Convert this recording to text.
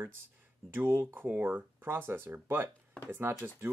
Dual core processor, but it's not just dual.